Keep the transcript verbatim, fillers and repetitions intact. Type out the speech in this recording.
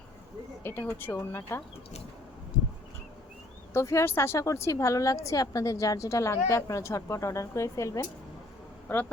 এটা হচ্ছে ওড়নাটা। তো ভিউয়ার্স, আশা করছি ভালো লাগছে আপনাদের। যার যেটা লাগবে আপনারা ঝটপট অর্ডার করে ফেলবেন। রত্না।